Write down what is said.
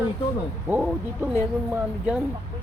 Dito, no? Oo, dito meron mga ano dyan.